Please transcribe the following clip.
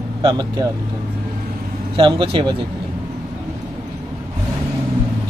कामाख्या वाली ट्रेन से शाम को 6 बजे की है।